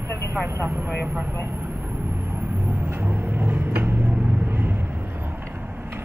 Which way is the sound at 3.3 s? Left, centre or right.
Right.